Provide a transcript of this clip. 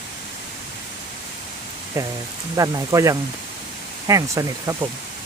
แต่ด้านในก็ยัง แห้งสนิทครับผม